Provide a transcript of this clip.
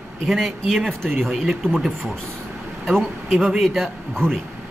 এখানে ইএমএফ তৈরি হয়, ইলেকট্রোমোটিভ ফোর্স, এবং এভাবে এটা ঘুরে।